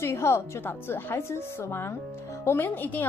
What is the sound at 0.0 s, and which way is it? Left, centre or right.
A woman's voice, left.